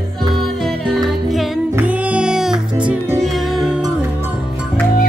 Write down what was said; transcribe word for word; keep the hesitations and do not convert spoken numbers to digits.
I can give to you.